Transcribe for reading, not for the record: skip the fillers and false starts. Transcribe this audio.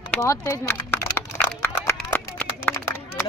बहुत तेज मार।